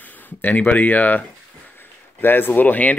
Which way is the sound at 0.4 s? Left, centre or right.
Left.